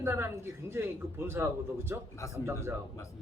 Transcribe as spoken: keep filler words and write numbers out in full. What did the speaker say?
라는 게 굉장히 그 본사하고도 그죠? 맞습니다. 담당자하고. 맞습니다.